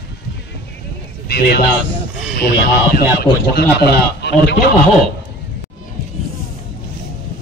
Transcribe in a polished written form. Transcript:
देवदास को यहाँ अपने आप को झोंकना पड़ा और क्यों ना हो।